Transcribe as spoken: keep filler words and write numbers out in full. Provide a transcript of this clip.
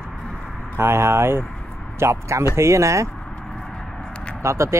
ហើយហើយចប់កម្មវិធីណាតទៅ។